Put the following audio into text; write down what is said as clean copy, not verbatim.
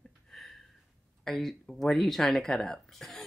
What are you trying to cut up?